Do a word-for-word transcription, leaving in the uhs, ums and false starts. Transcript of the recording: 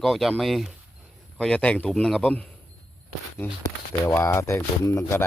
ก็จะไม่ ก็จะแต่งตุ่มนะครับผม นี่แต่ว่าแต่งตุ่มมันก็ได้.